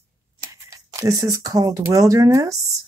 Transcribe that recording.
This is called Wilderness.